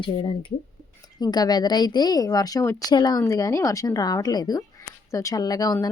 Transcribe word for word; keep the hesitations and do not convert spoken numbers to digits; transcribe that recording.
చేయడానికి. ఇంకా వెదర్ అయితే వర్షం వచ్చేలా ఉంది కానీ వర్షం రావట్లేదు. సో చల్లగా ఉందని.